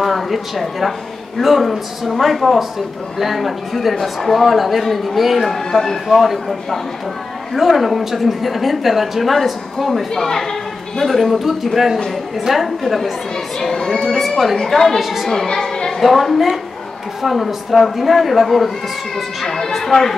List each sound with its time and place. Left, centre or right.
0.0 s a woman's voice: centre
7.5 s a woman's voice: centre
10.1 s speech: centre
11.1 s a woman's voice: centre
13.6 s speech: centre
14.1 s a sound: centre
14.6 s speech: centre
15.0 s a woman's voice: centre
15.2 s a woman's voice: centre
16.0 s a woman's voice: centre